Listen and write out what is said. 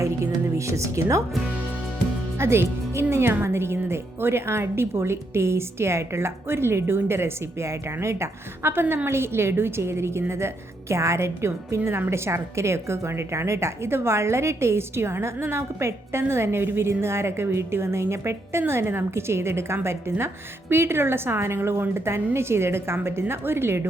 ആയിരിക്കുന്നെന്ന് വിശ്വസിക്കുന്നു. അതെ, ഇന്ന് ഞാൻ വന്നിരിക്കുന്നത് ഒരു അടിപൊളി ടേസ്റ്റി ആയിട്ടുള്ള ഒരു ലഡുവിന്റെ റെസിപ്പി ആയിട്ടാണ് കേട്ടോ. അപ്പം നമ്മൾ ഈ ലഡു ചെയ്തിരിക്കുന്നത് ക്യാരറ്റും പിന്നെ നമ്മുടെ ശർക്കരയൊക്കെ കൊണ്ടിട്ടാണ് കേട്ടോ. ഇത് വളരെ ടേസ്റ്റിയുമാണ്. എന്നാൽ നമുക്ക് പെട്ടെന്ന് തന്നെ ഒരു വിരുന്നുകാരൊക്കെ വീട്ടിൽ വന്നു കഴിഞ്ഞാൽ പെട്ടെന്ന് തന്നെ നമുക്ക് ചെയ്തെടുക്കാൻ പറ്റുന്ന, വീട്ടിലുള്ള സാധനങ്ങൾ കൊണ്ട് തന്നെ ചെയ്തെടുക്കാൻ പറ്റുന്ന ഒരു ലഡു.